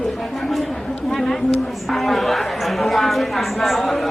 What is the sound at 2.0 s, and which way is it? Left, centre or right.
Speech, centre.